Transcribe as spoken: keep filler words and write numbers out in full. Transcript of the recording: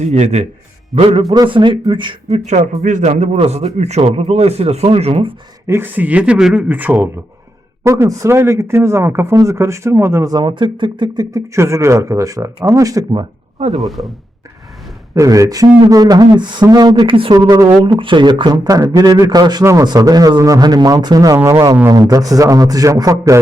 yedi. Bölü burası ne? üç. üç çarpı birden de burası da üç oldu. Dolayısıyla sonucumuz eksi yedi bölü üç oldu. Bakın sırayla gittiğiniz zaman, kafanızı karıştırmadığınız zaman tık tık tık tık tık çözülüyor arkadaşlar. Anlaştık mı? Hadi bakalım. Evet, şimdi böyle hani sınavdaki sorulara oldukça yakın, hani birebir karşılamasa da en azından hani mantığını anlama anlamında size anlatacağım ufak bir